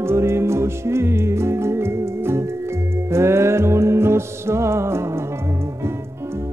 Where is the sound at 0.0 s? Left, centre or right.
Right.